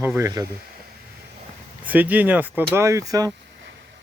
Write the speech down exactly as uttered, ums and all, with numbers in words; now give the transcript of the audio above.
Вигляду. Сидіння складаються.